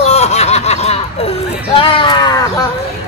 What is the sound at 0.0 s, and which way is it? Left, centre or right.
Snicker, left.